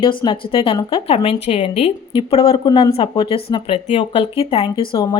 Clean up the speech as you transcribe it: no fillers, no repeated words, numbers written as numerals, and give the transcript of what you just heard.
Videos నచ్చితే కనుక comment చేయండి. ఇప్పటి వరకు నన్ను సపోర్ట్ చేస్తున్న ప్రతి ఒక్కరికి thank you so much.